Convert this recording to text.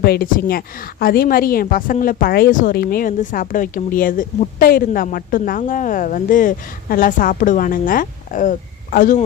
போயிடுச்சுங்க. அதே மாதிரி என் பசங்களை பழைய சோறையுமே வந்து சாப்பிட வைக்க முடியாது. முட்டை இருந்தால் மட்டும்தாங்க வந்து நல்லா சாப்பிடுவானுங்க. அதுவும்.